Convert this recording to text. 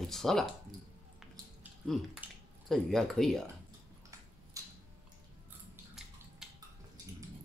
吃了。这鱼还可以啊。